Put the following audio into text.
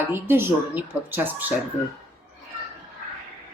Dyżurni podczas przerwy.